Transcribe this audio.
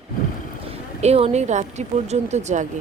এ অনেক রাত্রি পর্যন্ত জাগে।